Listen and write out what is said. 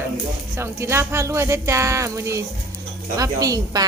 ช่องจิราพารวยเด้อจ้ามื้อนี้ มาปิ้งปลา